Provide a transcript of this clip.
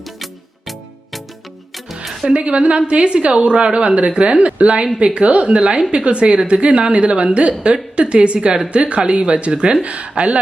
இன்றைக்கு வந்து நான் தேசிக்காய் ஊறாவோட வந்திருக்கிறேன். Lime pickle. இந்த லைம் பிக்கிள் செய்கிறதுக்கு நான் இதில் வந்து 8 தேசிக்காய் எடுத்து கழுவி வச்சிருக்கிறேன். எல்லா